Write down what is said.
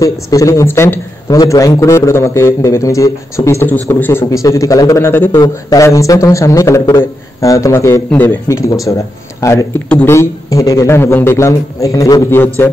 Specially instant তোমাকে drawing করে করে তোমাকে দেবে। তুমি যে শোপিসটা চুজ করবে সেই শোপিসটা যদি কালার করা না থাকে তো তারা ইনস্ট্যান্ট তোমার সামনেই কালার করে তোমাকে দেবে, বিক্রি করছে ওরা। আর একটু দূরেই হেঁটে গেলাম এবং দেখলাম এখানে বিক্রি হচ্ছে।